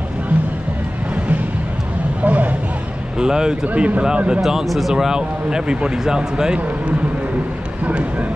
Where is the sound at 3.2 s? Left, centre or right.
Centre.